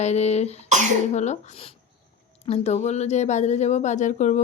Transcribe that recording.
বাইরে বের হলো। তো বললো যে বাজারে যাব, বাজার করব।